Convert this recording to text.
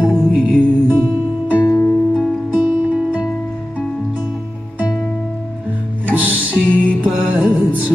You. The seabirds.